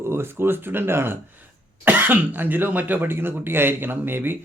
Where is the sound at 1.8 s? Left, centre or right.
Right.